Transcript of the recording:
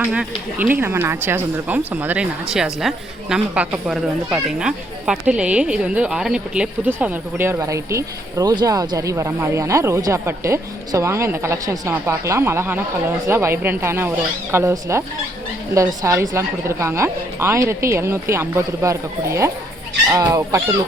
வாங்க, இன்றைக்கி நம்ம நாச்சியார்ஸ் வந்திருக்கோம். ஸோ மதுரை நாச்சியாஸில் நம்ம பார்க்க போகிறது வந்து பார்த்திங்கன்னா பட்டுலேயே இது வந்து ஆரணி பட்டுலேயே புதுசாக வந்திருக்கக்கூடிய ஒரு வெரைட்டி, ரோஜா ஜரி வர மாதிரியான ரோஜா பட்டு. ஸோ வாங்க, இந்த கலெக்ஷன்ஸ் நம்ம பார்க்கலாம். அழகான கலர்ஸில், வைப்ரண்ட்டான ஒரு கலர்ஸில் இந்த சாரீஸ்லாம் கொடுத்துருக்காங்க. 1750 ரூபாய் இருக்கக்கூடிய பட்டு.